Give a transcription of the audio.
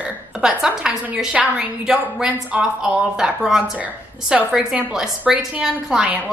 But sometimes when you're showering, you don't rinse off all of that bronzer. So for example, a spray tan client will